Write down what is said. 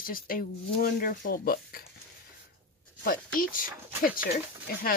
Just a wonderful book. But each picture, it has